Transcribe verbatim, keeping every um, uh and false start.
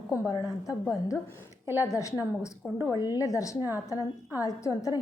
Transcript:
ನೋಡ್ಕೊಂಬರೋಣ ಅಂತ ಬಂದು ಎಲ್ಲ ದರ್ಶನ ಮುಗಿಸ್ಕೊಂಡು ಒಳ್ಳೆ ದರ್ಶನ ಆತನ ಆಯಿತು ಅಂತಲೇ.